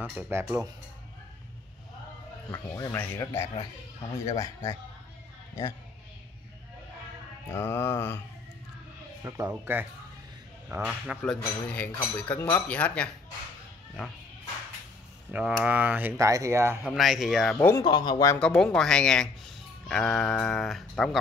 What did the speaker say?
Tuyệt đẹp luôn. Mặt mũi em này thì rất đẹp rồi, không có gì đâu bà. Đây nha. Đó, rất là ok. Đó, nắp lưng còn nguyên hiện, không bị cấn mớp gì hết nha. Đó. Đó, hiện tại thì hôm nay thì 4 con, hôm qua em có 4 con 2000, tổng cộng.